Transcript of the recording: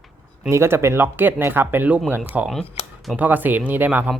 อันนี้ก็จะเป็นล็อกเก็ตนะครับ เป็นรูปเหมือนของหลวงพ่อเกษมนี่ได้มาพร้อม